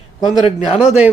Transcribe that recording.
కొందరు జ్ఞానోదయం.